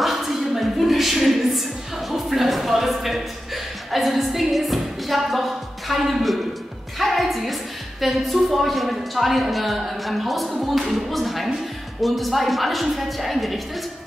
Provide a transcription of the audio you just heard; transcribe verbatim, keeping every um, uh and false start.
Achte hier mein wunderschönes aufblasbares Bett. Also das Ding ist, ich habe noch keine Möbel. Kein einziges, denn zuvor habe ich ja mit Charlie in, einer, in einem Haus gewohnt in Rosenheim und es war eben alles schon fertig eingerichtet.